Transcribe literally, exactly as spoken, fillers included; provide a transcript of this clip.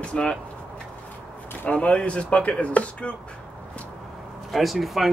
It's not. Um, I'll use this bucket as a scoop. I just need to find